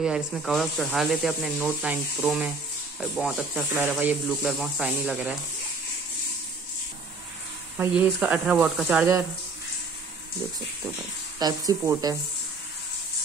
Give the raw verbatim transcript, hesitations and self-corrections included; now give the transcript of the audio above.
यार इसमें कवर चढ़ा लेते हैं अपने note nine pro में। भाई बहुत अच्छा कलर है भाई, ये ब्लू कलर बहुत शाइनी लग रहा है भाई। ये इसका अठारह वाट का चार्जर देख सकते हो भाई, टाइप सी पोर्ट है।